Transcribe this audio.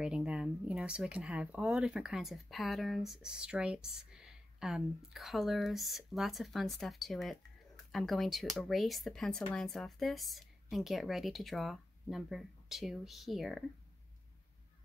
Them, you know, so it can have all different kinds of patterns, stripes, colors, lots of fun stuff to it. I'm going to erase the pencil lines off this and get ready to draw number 2 here.